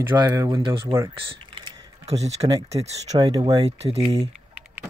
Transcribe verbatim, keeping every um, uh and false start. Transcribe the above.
Driver Windows works because it's connected straight away to the.